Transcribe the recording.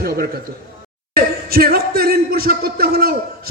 সে রক্তের ঋণ পরিশোধ করতে হলেও।